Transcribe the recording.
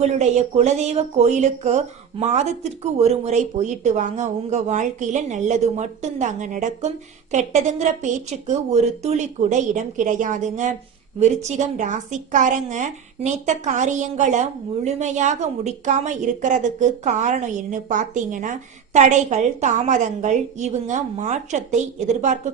உங்களுடைய குலதெய்வ கோயிலுக்கு மாதத்திற்கு ஒரு முறை போயிட்டு வாங்க. உங்க வாழ்க்கையில நல்லது மட்டும்தாங்க நடக்கும். கெட்டதுங்கிற பேச்சுக்கு ஒரு துளி கூட இடம் கிடையாதுங்க. விருச்சிகம் ராசிக்காரங்க நேத்த காரியங்களை முழுமையாக முடிக்காம இருக்கிறதுக்கு காரணம் என்ன பார்த்தீங்கன்னா தடைகள், தாமதங்கள். இவங்க மாற்றத்தை எதிர்பார்க்க.